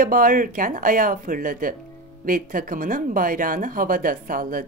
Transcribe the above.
Bağırırken ayağa fırladı ve takımının bayrağını havada salladı.